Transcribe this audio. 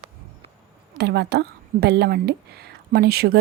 తర్వాత బెల్లం అండి. మనం షుగర్.